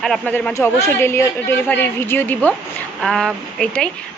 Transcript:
আর আপনাদের মাঝে অবশ্যই ডেলিভারির ভিডিও দিব। এটাই।